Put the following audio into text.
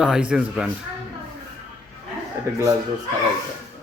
Hisense brand. এটা glass door ছাড়া এটা।